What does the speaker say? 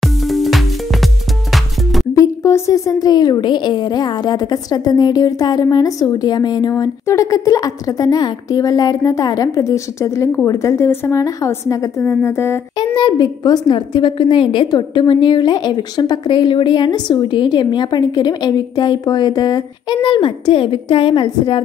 Big boss season 3യിലൂടെ ഏറെ ആരാധക ശ്രദ്ധ നേടിയ ഒരു താരമാണ് സൂര്യ മേനോൻ. തുടക്കത്തിൽ അത്ര തന്നെ ആക്റ്റീവ് അല്ലായിരുന്ന താരം പ്രതീക്ഷിച്ചതിലും കൂടുതൽ ദിവസമാണ് ഹൗസിനകത്ത് നിന്നത്. എന്നാൽ ബിഗ് ബോസ് നിർത്തിവെക്കുന്നതിന്റെ തൊട്ടു മുന്നേയുള്ള എവിക്ഷൻ പ്രക്രിയയിലൂടെയാണ് സൂര്യയും രമ്യ പണിക്കരും എവിക്റ്റായി പോയത്. എന്നാൽ മറ്റ് എവിക്റ്റായ മത്സരാർത്ഥികൾ